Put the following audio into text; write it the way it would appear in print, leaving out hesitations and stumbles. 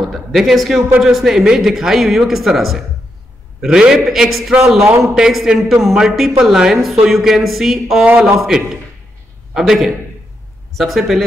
होता है। देखिए इसके ऊपर जो इसने इमेज दिखाई हुई है वो किस तरह से, wrap extra long text into multiple lines so you can see all of it। अब देखें सबसे पहले।